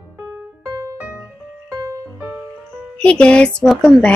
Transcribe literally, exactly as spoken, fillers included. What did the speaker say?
Hey guys, welcome back.